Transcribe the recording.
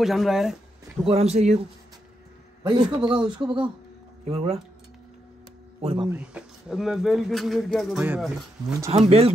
जान रहा है, रुको आराम से। ये भाई इसको भगाओ, इसको भगाओ। ये बोला और बाप रे, अब मैं बेल के बगैर क्या करूंगा? हम बेल।